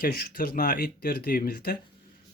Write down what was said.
Şu tırnağı ittirdiğimizde.